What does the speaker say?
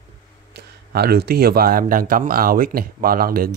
Đường tín hiệu vào em đang cắm AUX này, ba lăng điện.